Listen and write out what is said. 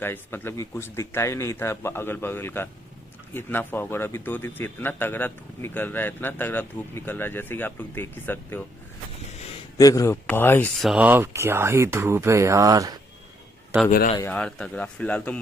Guys, मतलब कि कुछ दिखता ही नहीं था अगल बगल का, इतना फॉग। और अभी 2 दिन से इतना तगड़ा धूप निकल रहा है, इतना तगड़ा धूप निकल रहा है, जैसे कि आप लोग देख ही सकते हो। देख रहे हो भाई साहब क्या ही धूप है यार, तगड़ा यार तगड़ा। फिलहाल तो।